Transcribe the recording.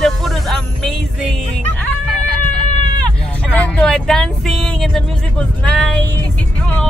The food was amazing. Ah! And then they were dancing and the music was nice. Oh.